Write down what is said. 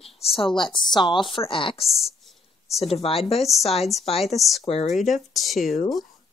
So let's solve for x. So divide both sides by the square root of 2.